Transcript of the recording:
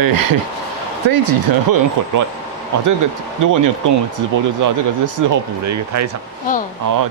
这一集呢会很混乱哦。这个如果你有跟我们直播就知道，这个是事后补的一个开场。哦。